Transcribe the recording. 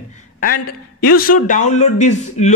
And you should download this.